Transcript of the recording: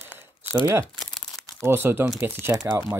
So yeah. Also, don't forget to check out my